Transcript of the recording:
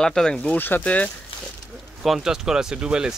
কালারটা দেখেন, ব্লুর সাথে কন্ট্রাস্ট করা আছে দুবাই লেস।